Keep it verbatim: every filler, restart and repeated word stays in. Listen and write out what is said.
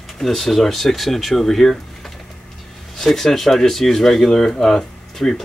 This is our six inch over here. Six inch, I just use regular uh, three.